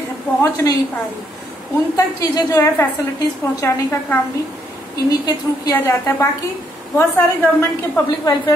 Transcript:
पहुंच नहीं पा रही, उन तक चीजें जो है फैसिलिटीज पहुंचाने का काम भी इन्हीं के थ्रू किया जाता है। बाकी बहुत सारे गवर्नमेंट के पब्लिक वेलफेयर।